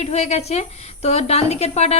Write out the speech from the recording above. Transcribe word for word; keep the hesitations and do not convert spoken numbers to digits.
হয়ে গেছে। তো ডান দিকের পাটা।